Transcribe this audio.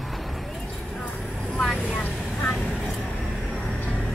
Kumanian.